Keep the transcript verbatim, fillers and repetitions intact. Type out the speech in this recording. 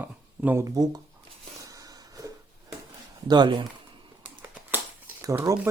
ноутбук. Далі. Коробочка.